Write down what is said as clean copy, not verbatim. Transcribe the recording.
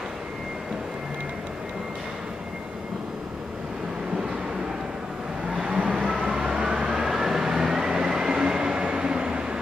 (no speech)